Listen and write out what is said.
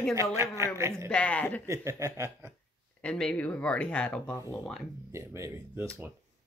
In the living room is bad. Yeah. And maybe we've already had a bottle of wine. Yeah, maybe. This one.